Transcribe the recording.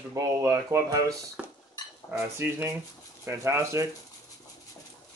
Bowl Clubhouse seasoning, fantastic.